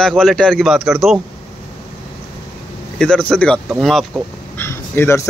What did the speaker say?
Back वाले tyre की बात कर दो, इधर से दिखाता हूँ आपको, इधर से।